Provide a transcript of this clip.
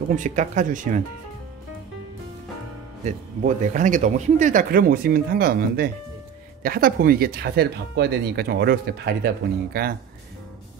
조금씩 깎아주시면 되세요. 근데 뭐 내가 하는 게 너무 힘들다 그러면 오시면 상관없는데, 하다 보면 이게 자세를 바꿔야 되니까 좀 어려울 수 있어요. 발이다 보니까.